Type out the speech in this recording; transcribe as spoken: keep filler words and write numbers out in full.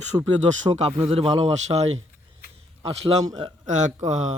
সুপ্রিয় দর্শক, আপনাদের ভালোবাসায় আসলাম এক।